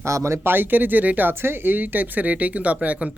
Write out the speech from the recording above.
মানে পাইকারি যে রেট আছে এই টাইপসের রেটেই কিন্তু আপনারা এখন।